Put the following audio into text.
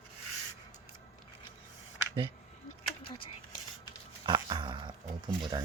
네? 좀 더 짧게. 5분보다는.